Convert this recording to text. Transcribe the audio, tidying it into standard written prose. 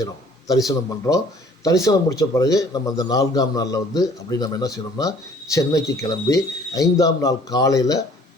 தரிசனம் பண்ணுறோம். தரிசனம் முடித்த பிறகு நம்ம அந்த 4ஆம் நாளில் வந்து அப்படி நம்ம என்ன செய்யணும்னா சென்னைக்கு கிளம்பி 5ஆம் நாள் காலையில்.